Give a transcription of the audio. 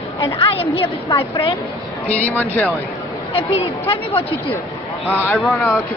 And I am here with my friend, Petey Mongelli. And Petey, tell me what you do. I run a